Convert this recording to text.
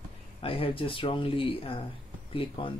I have just wrongly click on.